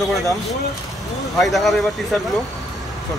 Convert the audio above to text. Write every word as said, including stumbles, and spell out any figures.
করে দাম। ভাই দেখাবে এবার টি শার্টগুলো। চলো।